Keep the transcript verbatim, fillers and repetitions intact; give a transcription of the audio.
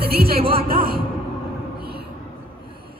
The D J walked off.